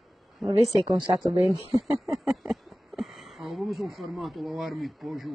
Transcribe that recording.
Ma vedi se hai consato bene. Ah, mi sono fermato a lavarmi un po' giù.